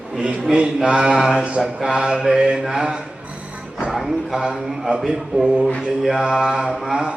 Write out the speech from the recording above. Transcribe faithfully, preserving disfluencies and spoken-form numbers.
อิมินา สักกาเรนะ สังฆังอภิปูชยามะ